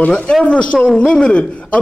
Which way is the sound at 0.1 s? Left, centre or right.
Centre.